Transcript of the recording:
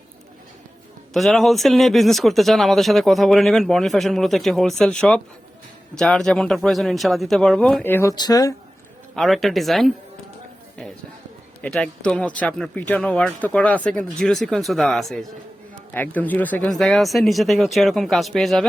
তো যারা হোলসেল নিয়ে বিজনেস করতে চান, আমাদের সাথে কথা বলে নেবেন। বর্ণিল ফ্যাশন মূলত একটি হোলসেল শপ, যার যেমনটা প্রয়োজন ইনশাল্লাহ দিতে পারবো। এ হচ্ছে আরো একটা ডিজাইন, এই যে এটা একদম হচ্ছে আপনার পিটানো ওয়ার্ক তো করা আছে, কিন্তু জিরো সিকোয়েন্সও দেওয়া আছে। এই যে একদম জিরো সিকোয়েন্স দেখা আছে, নিচে থেকে হচ্ছে এরকম কাজ পেয়ে যাবেন।